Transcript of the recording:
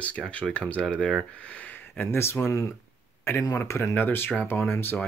Actually comes out of there. And this one, I didn't want to put another strap on him, so I